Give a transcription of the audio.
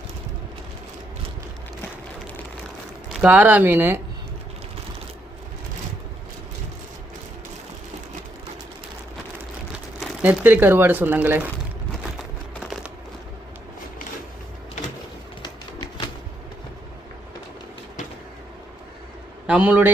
காரா மீன், நெத்திலி கருவாடு சொந்தங்களே. நம்மளுடைய.